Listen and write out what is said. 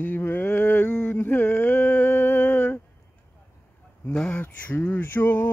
은혜 나 주저.